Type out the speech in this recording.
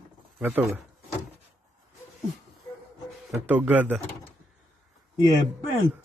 Готово. Готово, гада. Jebem.